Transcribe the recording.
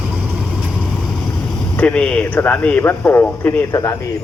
ที่นี่สถานีบ้านโป่งที่นี่สถานี